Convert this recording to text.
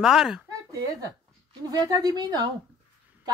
Embora? Certeza. E não vem atrás de mim, não.